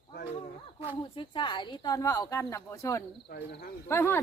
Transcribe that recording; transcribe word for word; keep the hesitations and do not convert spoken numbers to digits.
ความหูศึกษาที่ตอนว่าเอากันน่ะบ่ชน ไปฮอด.